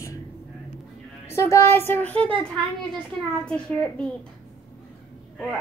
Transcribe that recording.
So guys, the rest of the time you're just gonna have to hear it beep. Or